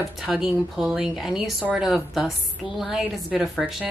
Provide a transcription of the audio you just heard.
Tugging, pulling, any sort of the slightest bit of friction.